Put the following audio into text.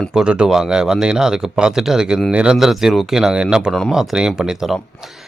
போட்டுட்டு வாங்க. வந்தீங்கன்னா அதுக்கு பார்த்துட்டு அதுக்கு நிரந்தர தீர்வுக்கு நாங்கள் என்ன பண்ணணுமோ அத்தனையும் பண்ணித்தரோம்.